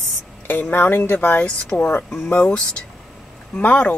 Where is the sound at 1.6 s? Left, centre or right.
Left.